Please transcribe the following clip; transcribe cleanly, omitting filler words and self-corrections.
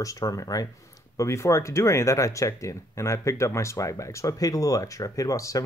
Tournament, right? But before I could do any of that, I checked in and I picked up my swag bag. So I paid a little extra. I paid about